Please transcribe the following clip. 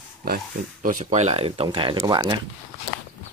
Đây, tôi sẽ quay lại tổng thể cho các bạn nhé.